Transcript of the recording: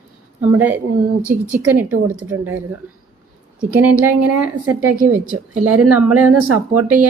നമ്മുടെ ചിക്കൻ ഇട്ട് കൊടുത്തിട്ടുണ്ടായിരുന്നു. ചിക്കനെല്ലാം ഇങ്ങനെ സെറ്റാക്കി വെച്ചു. എല്ലാവരും നമ്മളെ ഒന്ന് സപ്പോർട്ട് ചെയ്യാൻ.